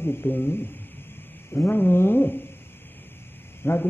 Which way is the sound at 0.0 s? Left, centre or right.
Left.